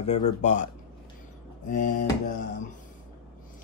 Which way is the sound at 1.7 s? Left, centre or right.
Centre.